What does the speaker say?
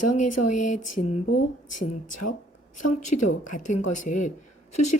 과정에서의 진보, 진척, 성취도 같은 것을 수시로.